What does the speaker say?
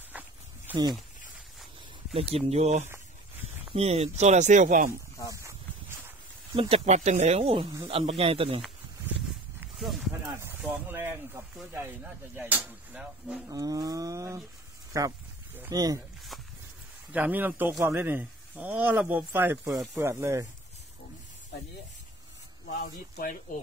นี่ ได้กินอยู่ มีโซลาร์เซลล์พร้อม ครับ มันจักวัตต์จังได๋ โอ้ อันบักใหญ่ตัวนี้ เครื่องขนาด 2 แรงครับ ตัวใหญ่น่าจะใหญ่สุดแล้ว อ๋อ ครับ นี่ อาจารย์มีน้ำตกพร้อมเลยนี่ อ๋อ ระบบไฟเปิดเปิดเลย ผม อันนี้วาล์วนี้ปล่อยโอ่ง